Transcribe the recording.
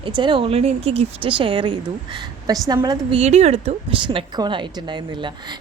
Ichan already എനിക്ക് gift share ചെയ്തു. പക്ഷെ നമ്മളത് വീഡിയോ എടുത്തു, പക്ഷെ റെക്കോർഡായിട്ടുണ്ടായിരുന്നില്ല.